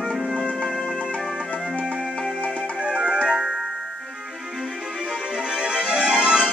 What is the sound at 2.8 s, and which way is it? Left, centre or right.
Music, right.